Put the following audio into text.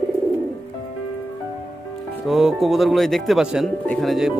তো কবুতরগুলোই দেখতে পাচ্ছেন এখানে যে।